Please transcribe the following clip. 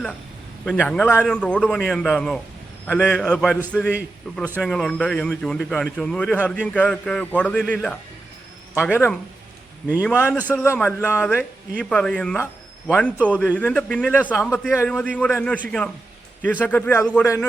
ഇപ്പം ഞങ്ങളാരും റോഡ് പണിയണ്ടെന്നോ അല്ലെ അത് പരിസ്ഥിതി പ്രശ്നങ്ങളുണ്ട് എന്ന് ചൂണ്ടിക്കാണിച്ചൊന്നും ഒരു ഹർജിയും കോടതിയിലില്ല. പകരം നിയമാനുസൃതമല്ലാതെ ഈ പറയുന്ന വൻതോതിൽ ഇതിന്റെ പിന്നിലെ സാമ്പത്തിക അഴിമതിയും കൂടെ അന്വേഷിക്കണം. ചീഫ് സെക്രട്ടറി അതുകൂടെ.